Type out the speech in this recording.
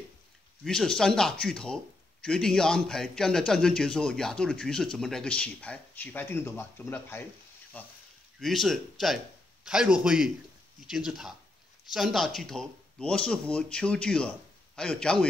于是三大巨头决定要安排将来战争结束后亚洲的局势怎么来个洗牌，洗牌听得懂吗？怎么来排啊？于是，在开罗会议金字塔，三大巨头罗斯福、丘吉尔还有蒋纬。